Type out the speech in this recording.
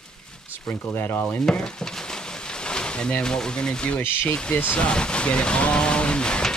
Sprinkle that all in there. And then what we're gonna do is shake this up, get it all in there.